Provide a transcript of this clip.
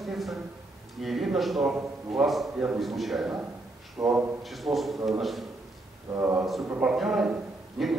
Частицы. И видно, что у вас, и это не случайно, что число, значит, суперпартнеров.